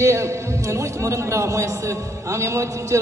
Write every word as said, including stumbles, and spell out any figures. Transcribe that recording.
În ultimul rând vreau amoia să am emoții.